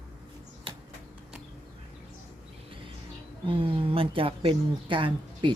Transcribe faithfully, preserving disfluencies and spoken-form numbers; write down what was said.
อืมมันจะเป็นการปิด